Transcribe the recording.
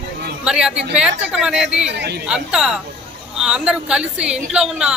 మరి అది పేర్చటం అనేది అంతా అందరూ కలిసి ఇంట్లో ఉన్న.